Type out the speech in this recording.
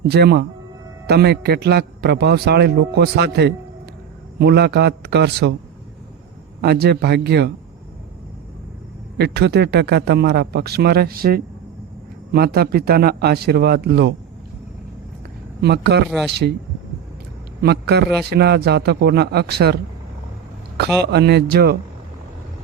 જેમાં તમે કેટલાક પ્રભાવશાળી લોકો સાથે મુલાકાત કરશો. આજે ભાગ્ય 78% તમારા પક્ષમાં રહેશે. માતા પિતાના આશીર્વાદ લો. મકર રાશિ. મકર રાશિના જાતકોના અક્ષર ખ અને જ.